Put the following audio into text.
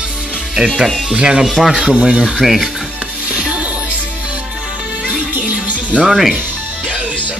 Että siellä on paksu -7. No niin.